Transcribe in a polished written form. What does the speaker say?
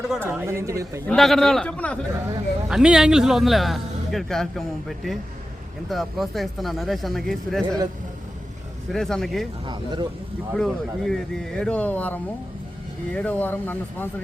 ఇందాక రాలే. అన్ని యాంగిల్స్లో ఉందిలే. క్రికెట్ కార్యక్రమం పెట్టి ఇంత ప్రోత్సహిస్తున్న నరేష్ అన్నకి, సురేష్ అన్నకి, ఇప్పుడు ఇది ఏడో వారము. ఈ ఏడో వారం నన్ను స్పాన్సర్.